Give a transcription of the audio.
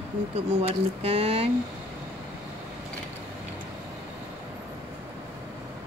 Untuk mewarnakan.